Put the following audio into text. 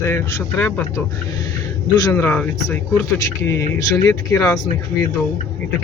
Якщо треба, то дуже нравится. І курточки, і жилетки різних видів, і такі.